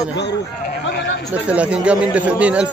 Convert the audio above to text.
ب 30 قام يندفع بين.